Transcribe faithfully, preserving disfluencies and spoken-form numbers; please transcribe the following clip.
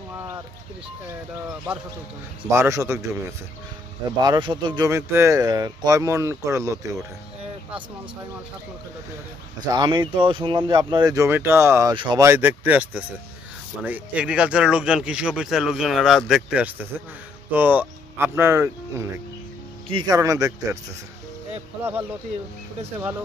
তোমার তিরিশ বারো শতক জমি। বারো শতক জমি আছে। বারো শতক জমিতে কয় মণ করে লতি ওঠে? পাঁচ মণ, ছয় মণ, সাত মণ করে লতি ওঠে। আচ্ছা, আমি তো শুনলাম যে আপনার এই জমিটা সবাই দেখতে আসতেছে, মানে এগ্রিকালচারের লোকজন, কৃষি অফিসের লোকজন এরা দেখতে আসতেছে। তো আপনার কি কারণে দেখতে আসতেছে? ফলাফল লতি ফুটেছে ভালো।